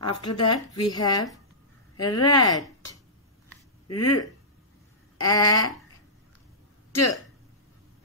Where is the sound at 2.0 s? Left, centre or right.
Left.